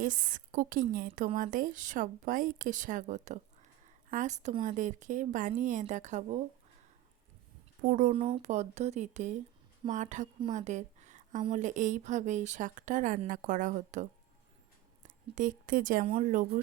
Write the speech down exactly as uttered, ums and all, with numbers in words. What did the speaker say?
S কুকিংয়ে তোমাদের সবাইকে স্বাগত। আজ তোমাদেরকে বানিয়ে দেখাবো পুরনো পদ্ধতিতে মা ঠাকুমাদের আমলে এইভাবে এই শাকটা রান্না করা হতো। দেখতে যেমন লোভ।